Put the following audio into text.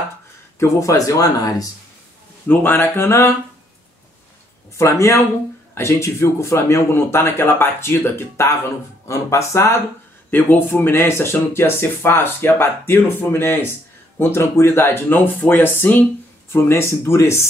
Que eu vou fazer uma análise. No Maracanã, o Flamengo, a gente viu que o Flamengo não está naquela batida que estava no ano passado. Pegou o Fluminense achando que ia ser fácil, que ia bater no Fluminense com tranquilidade. Não foi assim. O Fluminense endureceu.